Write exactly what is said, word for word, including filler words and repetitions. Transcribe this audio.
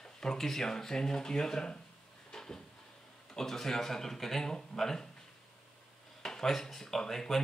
Porque si os enseño aquí otra, otra Sega Saturn que tengo, ¿vale? Pues si os dais cuenta.